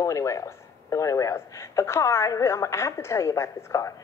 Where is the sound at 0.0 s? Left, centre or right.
Left.